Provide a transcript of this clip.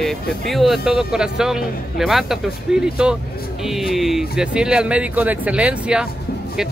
Te pido de todo corazón, levanta tu espíritu y decirle al médico de excelencia que